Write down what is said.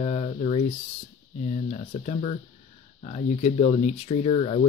race in September. You could build a neat streeter. I would.